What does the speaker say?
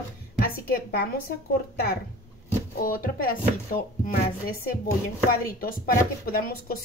Así que vamos a cortar otro pedacito más de cebolla en cuadritos para que podamos cocinar.